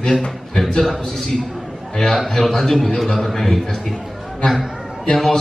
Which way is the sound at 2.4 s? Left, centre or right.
Centre.